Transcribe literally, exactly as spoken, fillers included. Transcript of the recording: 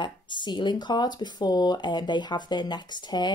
Sealing cards before um, they have their next turn.